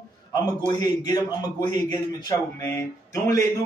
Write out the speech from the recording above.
I'm gonna go ahead and get him. I'm gonna go ahead and get him in trouble, man. Don't let no.